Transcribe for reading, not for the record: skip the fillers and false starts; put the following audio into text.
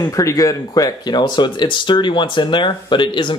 Pretty good and quick, you know, so it's sturdy once in there, but it isn't